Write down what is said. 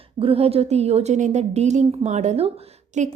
ಗೃಹಜ್ಯೋತಿ ಯೋಜನೆಯಿಂದ ಡೀಲಿಂಕ್ ಮಾಡಲು ಕ್ಲಿಕ್.